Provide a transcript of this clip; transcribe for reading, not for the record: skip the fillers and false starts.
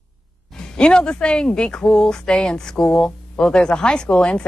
You know the saying, be cool, stay in school? Well, there's a high school in